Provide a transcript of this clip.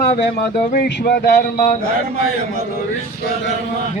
ಧರ್ಮವೆಮದು ವಿಶ್ವಧರ್ಮ. ಧರ್ಮ ಎಂಬುದು ವಿಶ್ವಧರ್ಮ.